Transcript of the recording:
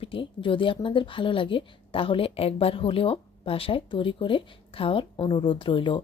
যদি আপনাদের ভালো লাগে তাহলে একবার হলেও বাসায় তৈরি করে খাওয়ার অনুরোধ রইল।